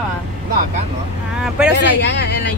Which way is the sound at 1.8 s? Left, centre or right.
Left.